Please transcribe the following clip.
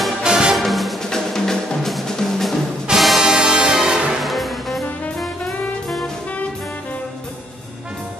(no speech)